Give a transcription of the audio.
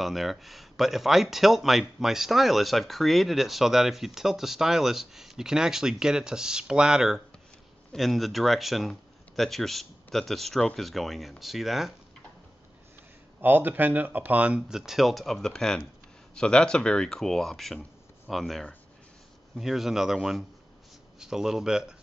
On there. But if I tilt my stylus, I've created it so that if you tilt the stylus, you can actually get it to splatter in the direction that the stroke is going in. See that? All dependent upon the tilt of the pen. So that's a very cool option on there. And here's another one, just a little bit.